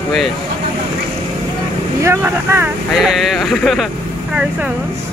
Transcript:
Wes. Iya, Mas. Ayo, ayo, ayo. Ora iso.